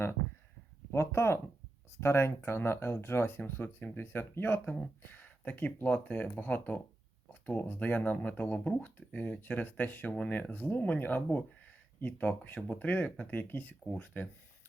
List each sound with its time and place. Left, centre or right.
0.9 s speech: left